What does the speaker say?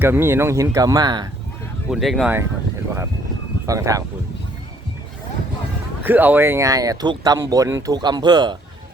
ก็มีน้องหินก็มา คุณเด็กหน่อยเห็นป่ะครับ ฟังทางคุณ คือเอาง่ายๆอะทุกตำบลทุกอำเภอ